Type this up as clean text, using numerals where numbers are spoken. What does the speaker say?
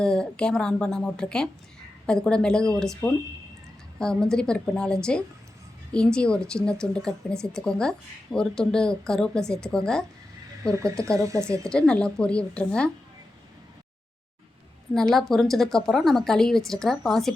Camera on பண்ணாமல் விட்ருக்கேன். அது கூட மிளகு ஒரு ஸ்பூன், முந்திரி பருப்பு 4-5, இஞ்சி ஒரு சின்ன துண்டு கட் பண்ணி சேர்த்துக்கோங்க. ஒரு துண்டு கருவேப்பிலை சேர்த்துக்கோங்க. ஒரு கொத்து கருவேப்பிலை சேர்த்துட்டு நல்லா பொரிய விட்டுருங்க. நல்லா பொரிஞ்சதுக்கப்புறம் நம்ம கழுவி வச்சுருக்கிற பாசி.